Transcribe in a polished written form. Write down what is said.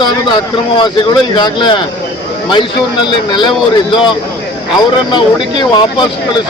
ಅಕ್ರಮವಾಸಿಗಳು ಈಗಾಗಲೇ ಮೈಸೂರಿನಲ್ಲಿ ನೆಲೆ ಊರಿದ್ದು ಅವರನ್ನು ಹುಡುಕಿ ವಾಪಸ್ ಕಳಿಸುವ.